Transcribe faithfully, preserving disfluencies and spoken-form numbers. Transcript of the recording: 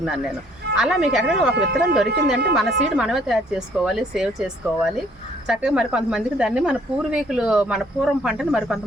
నేను. అలా మీకు ఎక్కడైనా ఒక విత్తనం దొరికిందంటే మన సీడ్ మనమే తయారు చేసుకోవాలి, సేవ్ చేసుకోవాలి చక్కగా. మరి కొంతమందికి దాన్ని మన పూర్వీకులు మన పూర్వం పంటను మరి కొంత.